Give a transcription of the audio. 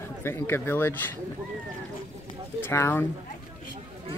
The Inca village, the town.